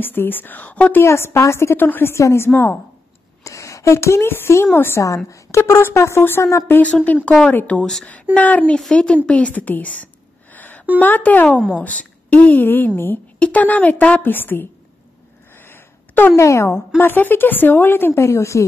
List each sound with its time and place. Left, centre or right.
0.0 s a woman's voice: left
1.0 s speech: left
3.4 s a woman's voice: left
5.0 s a woman's voice: left
6.7 s a woman's voice: centre
10.5 s a sound: left
11.0 s a woman's voice: left
15.5 s a sound: left
16.3 s a woman's voice: left